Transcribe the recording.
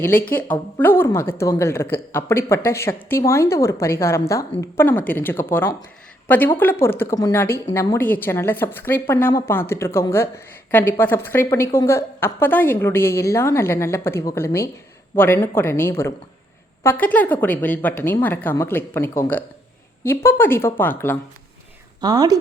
இலைக்கு அவ்வளோ ஒரு மகத்துவங்கள் இருக்குது. அப்படிப்பட்ட சக்தி வாய்ந்த ஒரு பரிகாரம் தான் இப்போ நம்ம தெரிஞ்சுக்க போகிறோம். பதிவுக்குள்ளே போகிறதுக்கு முன்னாடி நம்முடைய சேனலை சப்ஸ்கிரைப் பண்ணாமல் பார்த்துட்ருக்கவங்க கண்டிப்பாக சப்ஸ்கிரைப் பண்ணிக்கோங்க. அப்போ தான் எங்களுடைய எல்லா நல்ல நல்ல பதிவுகளுமே உடனுக்குடனே வரும். பக்கத்தில் இருக்கக்கூடிய பெல் பட்டனையும் மறக்காமல் கிளிக் பண்ணிக்கோங்க. இப்போ பதிவை பார்க்கலாம். ஆடி